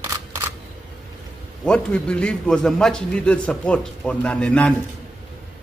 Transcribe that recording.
What we believed was a much needed support on Nane Nane.